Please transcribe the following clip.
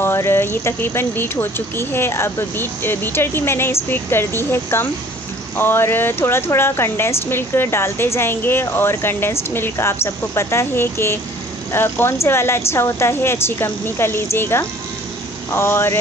और ये तकरीबन बीट हो चुकी है। अब बीटर की मैंने स्पीड कर दी है कम और थोड़ा थोड़ा कंडेंस्ड मिल्क डालते जाएंगे। और कंडेंस्ड मिल्क आप सबको पता है कि कौन से वाला अच्छा होता है, अच्छी कंपनी का लीजिएगा। और।